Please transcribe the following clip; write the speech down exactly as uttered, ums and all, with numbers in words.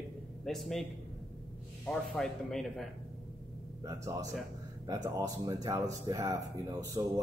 Let's make our fight the main event. That's awesome. Yeah. That's an awesome mentality to have, you know. So.